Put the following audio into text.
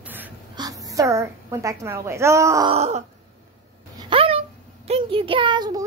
Arthur went back to my old ways. Oh! I don't think you guys will